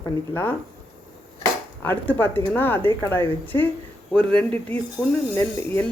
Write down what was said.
பண்ணிக்கலாம். அடுத்து பார்த்திங்கன்னா அதே கடாய் வச்சு ஒரு 2 டீஸ்பூன் எள்.